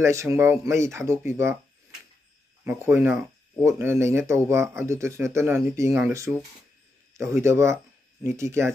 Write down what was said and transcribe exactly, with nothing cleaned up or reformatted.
ꯂꯥꯏꯁꯪꯐꯥꯎ ꯃꯩ ꯊꯥꯗꯣꯛꯄꯤꯕ, ꯃꯈꯣꯏꯅ ꯑꯣꯠꯅ ꯅꯩꯅ ꯇꯧꯕ ꯑꯗꯨꯇꯁꯨ ꯅꯠꯇꯅ ꯅꯨꯄꯤ ꯑꯉꯥꯡꯗꯁꯨ ꯇꯧꯍꯩꯗꯕ ꯅꯤꯇꯤ ꯀꯌꯥ꯫